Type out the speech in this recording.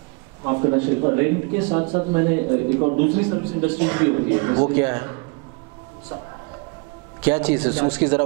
माफ करना शेख, रेंट के साथ साथ मैंने एक और दूसरी सर्विस इंडस्ट्रीज भी होती है। वो क्या है, क्या चीज़ है उसकी ज़रा?